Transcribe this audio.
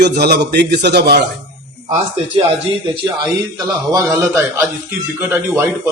दिवस झाला, फक्त एक दिवसाचा बाळ आहे. आज त्याची आजी, त्याची आई त्याला हवा घालत आहे. आज इतकी बिकट आणि वाईट.